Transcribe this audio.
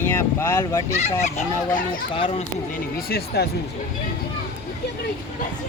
અહીંયા બાલ વાટિકા બનાવવાનું કારણ શું છે, એની વિશેષતા શું છે?